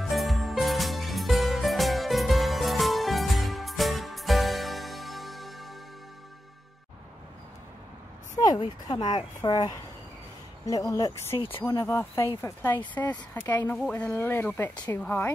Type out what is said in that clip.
So we've come out for a little look-see to one of our favourite places. Again, the water's a little bit too high.